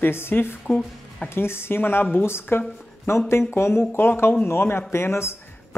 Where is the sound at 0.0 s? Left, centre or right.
Left.